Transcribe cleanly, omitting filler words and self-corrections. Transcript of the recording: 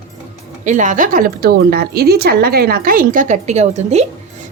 ఇలాగా కలుపుతూ ఉండాలి. ఇది చల్లగైనాక ఇంకా గట్టిగా అవుతుంది.